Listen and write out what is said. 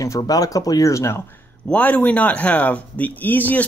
For about a couple years now. Why do we not have the easiest